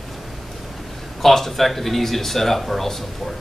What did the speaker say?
Cost effective and easy to set up are also important.